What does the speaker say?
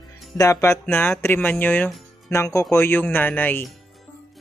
Dapat na triman nyo ng kuko yung nanay.